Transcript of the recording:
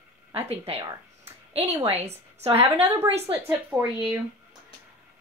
I think they are. Anyways, so I have another bracelet tip for you.